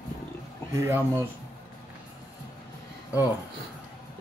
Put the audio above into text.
He almost. Oh.